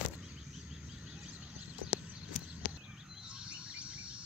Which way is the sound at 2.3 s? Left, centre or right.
Centre.